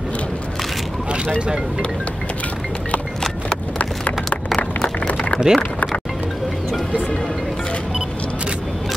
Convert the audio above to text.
अरे।